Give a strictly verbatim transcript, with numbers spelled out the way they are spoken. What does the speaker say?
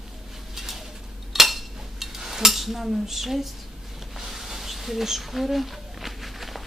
Толщина ноль шесть, четыре шкуры.